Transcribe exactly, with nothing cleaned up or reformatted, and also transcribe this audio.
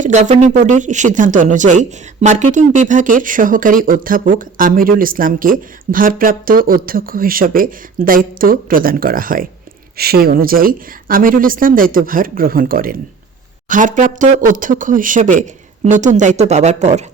Governing বডির সিদ্ধান্ত অনুযায়ী মার্কেটিং বিভাগের সহকারী অধ্যাপক আমিরুল ইসলামকে ভারপ্রাপ্ত অধ্যক্ষ হিসাবে দায়িত্ব প্রদান করা হয়। সেই অনুযায়ী আমিরুল ইসলাম দায়িত্বভার গ্রহণ করেন। ভারপ্রাপ্ত অধ্যক্ষ হিসেবে নতুন দায়িত্ব পাওয়ার পর।